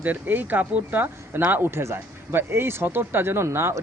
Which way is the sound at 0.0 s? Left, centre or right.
Right.